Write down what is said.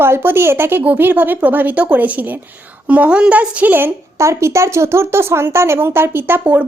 গল্প দিয়ে তাকে গভীরভাবে প্রভাবিত করেছিলেন। মোহনদাস ছিলেন তার পিতার চতুর্থ সন্তান এবং তার পিতা।